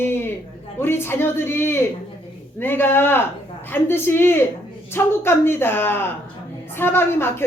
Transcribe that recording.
우리 자녀들이 내가 반드시 천국 갑니다. 사방이 막혀.